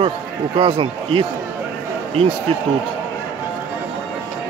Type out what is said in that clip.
Указан их институт.